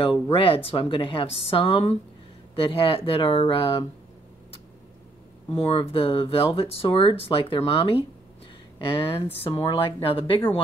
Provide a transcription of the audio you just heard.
Red, so I'm going to have some that are more of the velvet swords like their mommy, and some more like, now the bigger